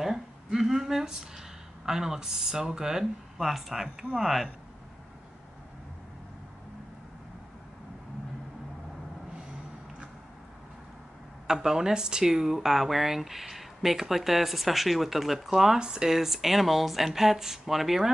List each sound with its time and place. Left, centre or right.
0.0 s a sound: centre
1.9 s speech: centre
11.4 s speech: centre
15.8 s speech: centre
16.2 s speech: centre